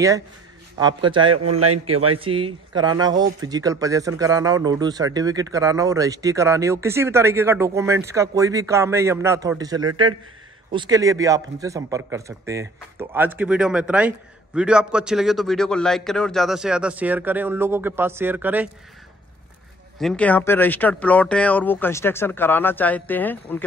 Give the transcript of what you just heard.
है। आपका चाहे ऑनलाइन KYC कराना हो, फिजिकल पोजीशन कराना हो, no dues certificate कराना हो, रजिस्ट्री करानी हो, किसी भी तरीके का डॉक्यूमेंट्स का कोई भी काम है यमुना अथॉरिटी से रिलेटेड, उसके लिए भी आप हमसे संपर्क कर सकते हैं। तो आज की वीडियो में इतना ही। वीडियो आपको अच्छी लगी तो वीडियो को लाइक करें और ज़्यादा से ज़्यादा शेयर करें, उन लोगों के पास शेयर करें जिनके यहाँ पे रजिस्टर्ड प्लॉट हैं और वो कंस्ट्रक्शन कराना चाहते हैं, उनके।